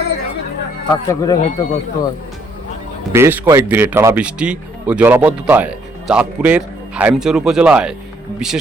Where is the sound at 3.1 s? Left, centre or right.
Centre.